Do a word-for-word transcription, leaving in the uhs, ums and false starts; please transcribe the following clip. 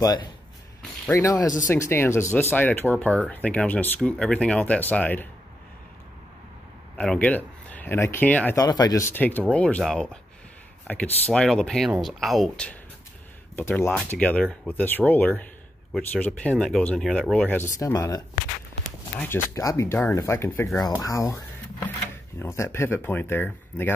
But right now, as this thing stands, as this side I tore apart, thinking I was gonna scoot everything out that side. I don't get it. And I can't, I thought if I just take the rollers out, I could slide all the panels out, but they're locked together with this roller, which there's a pin that goes in here. That roller has a stem on it. I just, I'd be darned if I can figure out how, you know, with that pivot point there, and they got